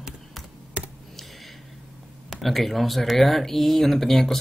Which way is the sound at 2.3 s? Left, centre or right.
Centre.